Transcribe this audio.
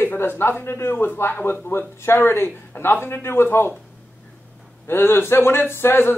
It has nothing to do with charity and nothing to do with hope. When it says in